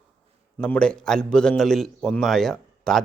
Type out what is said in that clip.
നമ്മുടെ അത്ഭുതങ്ങളിൽ ഒന്നായ താജ്.